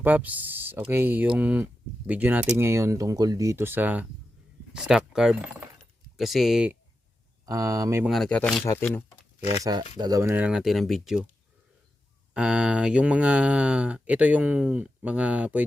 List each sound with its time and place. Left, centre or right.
0.0 s speech: centre
7.4 s speech: centre
8.1 s speech: centre
10.0 s speech: centre
12.3 s speech: centre